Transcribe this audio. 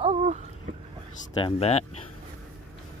Oh. Stand back.